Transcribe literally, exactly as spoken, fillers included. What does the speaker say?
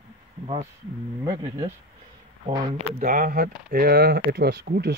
was möglich ist. Und da hat er etwas Gutes.